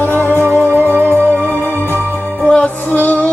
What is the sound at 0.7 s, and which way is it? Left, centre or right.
Music, right.